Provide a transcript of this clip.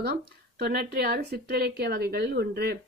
96 சிற்றிலக்கிய வகைகளில் ஒன்று.